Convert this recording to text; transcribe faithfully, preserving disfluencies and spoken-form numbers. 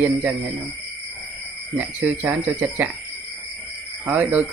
នអញ្ចឹងញាតិញោមអ្នកឈឺច្រើនចូលចិត្តចាក់ហើយដូច។